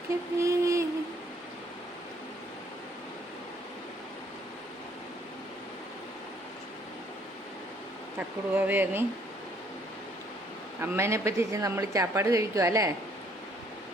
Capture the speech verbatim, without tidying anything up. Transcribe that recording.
തക്കുടുവാവയാ നീ. അമ്മേനെ പറ്റിച്ച് നമ്മൾ ചാപ്പാട് കഴിക്കുക അല്ലേ?